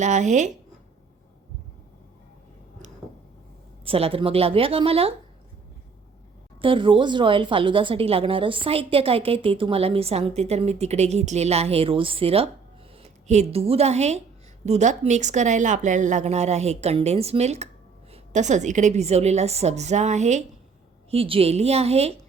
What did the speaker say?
आहे. चला तर मग लागूया कामाला. तर रोज रॉयल फालुदासाठी लागणारं साहित्य काय काय ते तुम्हाला मी सांगते. तर मी तिकडे घेतलेलं आहे रोज सिरप, हे दूध आहे, दुधात मिक्स करायला आपल्याला लागणार आहे कंडेन्स मिल्क, तसंच इकडे भिजवलेला सब्जा आहे, ही जेली आहे.